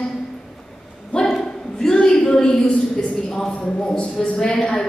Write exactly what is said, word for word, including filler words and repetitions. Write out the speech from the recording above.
What really, really used to piss me off the most was when I